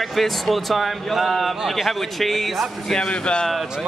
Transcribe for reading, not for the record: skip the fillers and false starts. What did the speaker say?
Breakfast all the time. You can have it with cheese, you can have it with tomato.